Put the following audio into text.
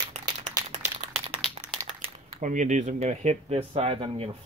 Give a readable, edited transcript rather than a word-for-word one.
What I'm going to do is I'm going to hit this side, then I'm going to